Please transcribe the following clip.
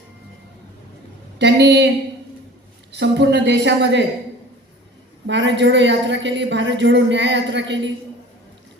त्यांनी संपूर्ण देशामध्ये भारत जोडो यात्रा केली, भारत जोडो न्याय यात्रा केली.